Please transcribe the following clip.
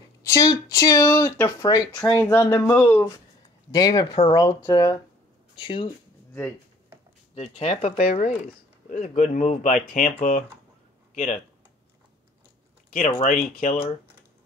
Choo-choo! The freight train's on the move. David Peralta to the Tampa Bay Rays. It was a good move by Tampa. Get a righty killer.